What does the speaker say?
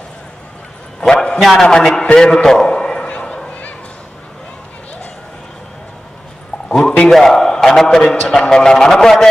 విజ్ఞానమని పేరుతో గుడ్డిగా అనుకరించడం వల్ల మనకు అదే.